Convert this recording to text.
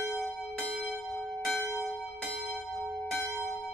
(no speech)